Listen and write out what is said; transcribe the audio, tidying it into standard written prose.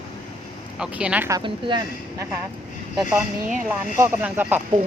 โอเคนะคะเพื่อนๆนะคะ แต่ตอนนี้ร้านก็กำลังจะปรับปรุง